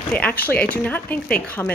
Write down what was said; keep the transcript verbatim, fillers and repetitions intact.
They actually, I do not think they come